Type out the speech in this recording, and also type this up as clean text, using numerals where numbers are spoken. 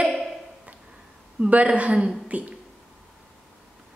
Berhenti.